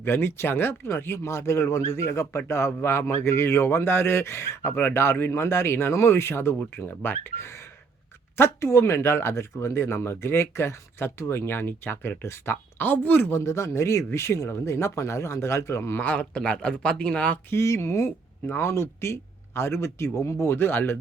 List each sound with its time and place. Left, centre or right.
0.0 s speech: left
4.7 s speech: left
6.6 s speech: left
8.4 s speech: left
12.8 s speech: left
13.4 s speech: left
16.0 s speech: left
17.5 s speech: left
18.4 s speech: left
18.7 s speech: left
20.4 s speech: left